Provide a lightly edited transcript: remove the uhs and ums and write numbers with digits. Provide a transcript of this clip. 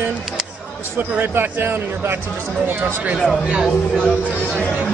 Just flip it right back down and you're back to just a normal touchscreen phone.